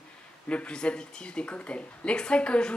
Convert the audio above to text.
Le plus addictif des cocktails. L'extrait que je vous